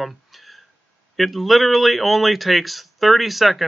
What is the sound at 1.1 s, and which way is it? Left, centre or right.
Speech, centre.